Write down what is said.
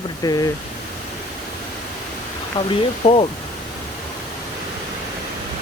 சாப்பிட்டுட்டு அப்படியே போவோம்.